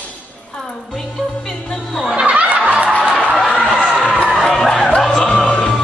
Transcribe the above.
I wake up in the morning. Grab my.